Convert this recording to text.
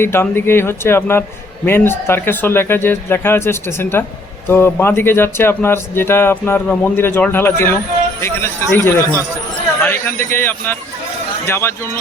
ডান দিকেই হচ্ছে আপনার মেন তারকেশ্বর লেখা আছে স্টেশনটা। তো বাঁ দিকে যাচ্ছে আপনার যেটা আপনার মন্দিরে জল ঢালার জন্য। এই যে দেখুন, আর এখান থেকেই আপনার যাওয়ার জন্য।